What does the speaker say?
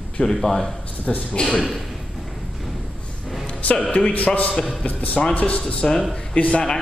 Purely by statistical freak. So, do we trust the scientists at CERN? Is that